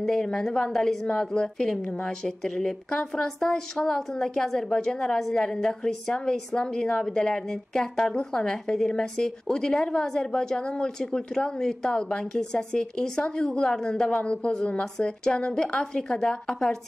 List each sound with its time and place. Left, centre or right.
0.0 s a woman's voice: centre